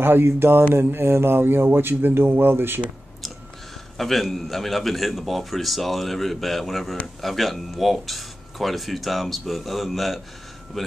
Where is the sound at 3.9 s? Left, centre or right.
Centre.